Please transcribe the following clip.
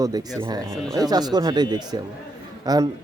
দেখছি, হ্যাঁ হ্যাঁ, এই চাঁচকৈড় হাটেই দেখছি আমি। আর।